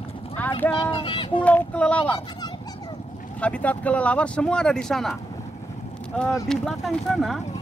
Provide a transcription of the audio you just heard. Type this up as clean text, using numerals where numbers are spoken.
Ada Pulau Kelelawar. Habitat kelelawar semua ada di sana. Di belakang sana.